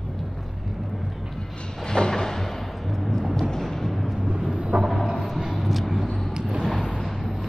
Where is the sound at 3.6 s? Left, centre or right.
Centre.